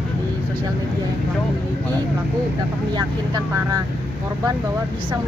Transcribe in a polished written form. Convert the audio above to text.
Di sosial media yang pelaku miliki, pelaku dapat meyakinkan para korban bahwa bisa.